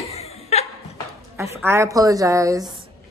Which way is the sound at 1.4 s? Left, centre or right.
Centre.